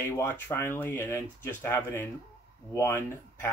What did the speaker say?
Watch finally, and then just to have it in one pack.